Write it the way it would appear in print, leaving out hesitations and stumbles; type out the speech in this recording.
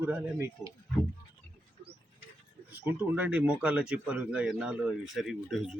రాలే మీకు. చూసుకుంటూ ఉండండి. మోకాళ్ళ చిప్పలు ఇంకా ఎన్నాళ్ళు సరిగా ఉంటాయి.